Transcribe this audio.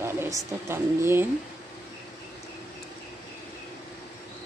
Esto también.